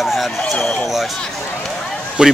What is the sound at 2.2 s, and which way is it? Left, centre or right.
Speech, centre.